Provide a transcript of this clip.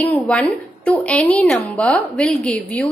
1 to any number will give you